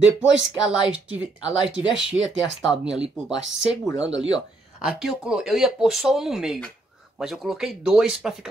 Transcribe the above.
Depois que a laje estiver cheia, tem as tabinhas ali por baixo segurando ali, ó. Aqui eu ia pôr só um no meio, mas eu coloquei dois para ficar.